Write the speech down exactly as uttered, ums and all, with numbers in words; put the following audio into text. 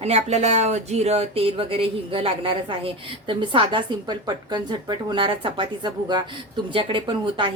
आणि आपल्याला जिरं, तेल वगैरे, हिंग लागणारच आहे. तर मी साधा सिंपल पटकन झटपट होणारा चपातीचा भुगा तुमच्याकडे पण होत आहे.